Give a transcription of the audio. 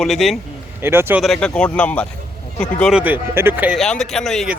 Polythene, এটা হচ্ছে ওদের একটা কোড নাম্বার গরুতে। একটু এখন তো কেন হয়ে গেছে।